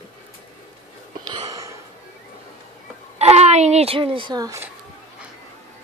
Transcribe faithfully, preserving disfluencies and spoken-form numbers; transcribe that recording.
Ah, I need to turn this off.